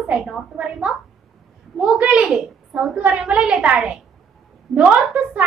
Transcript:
Side. North പറയുമ്പോ മുകളില്, south പറയുമ്പോഴല്ലേ താഴെ. നോർത്ത്.